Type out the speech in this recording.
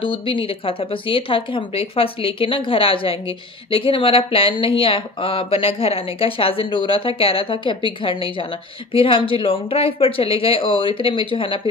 दूध भी नहीं रखा था। बस ये था कि हम ब्रेकफास्ट लेके ना घर आ जाएंगे, लेकिन हमारा प्लान नहीं बना घर आने का। शाजिन रो रहा था, कह रहा था कि अभी घर नहीं जाना। फिर हम जी लॉन्ग ड्राइव पर चले गए और इतने में जो है ना फिर।